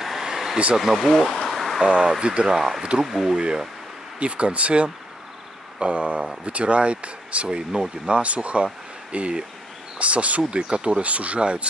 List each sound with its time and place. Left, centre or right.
0.0 s a sound: centre
0.7 s speech: centre
1.9 s speech: right
2.4 s speech: centre
2.8 s speech: right
3.1 s speech: centre
3.3 s speech: right
7.4 s speech: centre